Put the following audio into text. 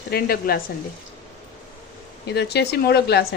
రెండో గ్లాస్ అండి. ఇది వచ్చేసి మూడో గ్లాస్.